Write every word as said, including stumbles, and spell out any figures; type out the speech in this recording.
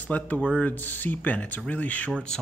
Let the words seep in. It's a really short song.